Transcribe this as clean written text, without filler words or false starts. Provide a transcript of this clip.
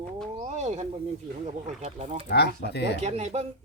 โอ้ยคันเบิ่งจังซี่มันก็บ่ค่อยชัดแล้วเนาะ นะมาที่ เดี๋ยวเขียนให้เบิ่ง